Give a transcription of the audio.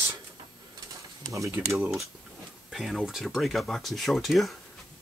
Let me give you a little pan over to the breakout box and show it to you.